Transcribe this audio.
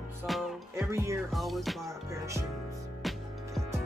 So every year I always buy a pair of shoes.